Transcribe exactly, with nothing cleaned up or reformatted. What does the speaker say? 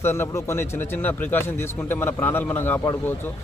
అన్నప్పుడు కొన్ని చిన్న చిన్న ప్రికాషన్ తీసుకుంటే మన ప్రాణాలు మనం కాపాడుకోవచ్చు.